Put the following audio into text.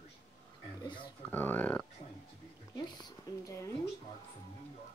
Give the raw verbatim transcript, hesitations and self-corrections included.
This. Oh, yeah. Yes, and then.